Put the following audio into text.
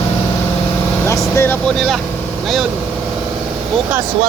Last day na po nila. Ngayon, bukas wala.